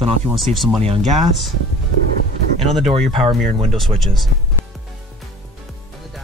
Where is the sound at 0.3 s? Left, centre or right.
Centre.